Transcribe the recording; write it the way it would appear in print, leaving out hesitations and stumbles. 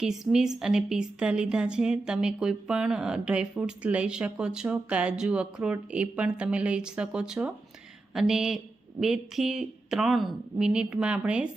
કિસમિસ અને પિસ્તા લીધા છે. તમે કોઈ પણ ડ્રાયફ્રૂટ્સ લઈ શકો છો, કાજુ, અખરોટ એ પણ તમે લઈ શકો છો. અને 2થી 3 મિનિટમાં આપણે.